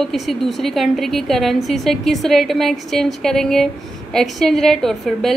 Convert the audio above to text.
किसी दूसरी कंट्री की करेंसी से किस रेट में एक्सचेंज करेंगे, एक्सचेंज रेट, और फिर।